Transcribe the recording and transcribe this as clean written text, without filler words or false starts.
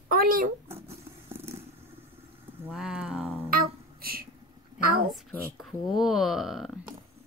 Only. Wow. Ouch. That was so cool.